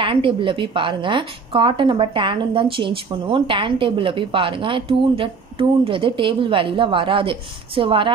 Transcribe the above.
Tan டேபிளில் போய் பாருங்கள். காட்டை நம்ம டேனுன்னு தான் சேஞ்ச் பண்ணுவோம். டேன் டேபிளில் போய் பாருங்கள். டூன்றது டேபிள் வேல்யூவில் வராது. ஸோ.